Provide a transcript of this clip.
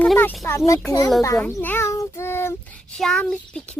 Arkadaşlar Piknik bakın ben vlogum. ne aldım. Şu an biz piknik.